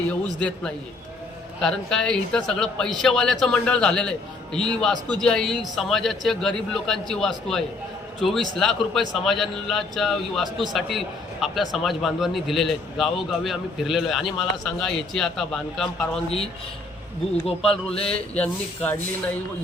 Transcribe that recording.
येऊच देत नाही आहे. कारण काय, इथं सगळं पैसेवाल्याचं मंडळ झालेलं आहे. ही वास्तू जी आहे ही समाजाचे गरीब लोकांची वास्तू आहे. 24 लाख रुपये समाजाच्या वास्तूसाठी आपल्या समाज बांधवांनी दिलेले आहेत. गावोगावी आम्ही फिरलेलो आहे. आणि मला सांगा, याची आता बांधकाम परवानगी गोपाल रोले यांनी काढली नाही.